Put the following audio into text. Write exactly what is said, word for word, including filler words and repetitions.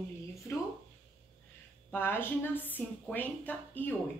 Livro, página cinquenta e oito.